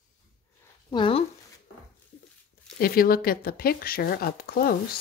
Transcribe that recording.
Well, if you look at the picture up close,